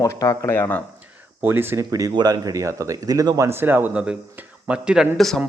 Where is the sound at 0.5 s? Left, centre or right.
Left.